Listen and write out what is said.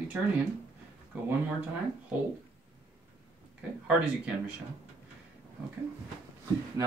Turn in. Go one more time. Hold. Okay, hard as you can, Michelle. Okay. Now.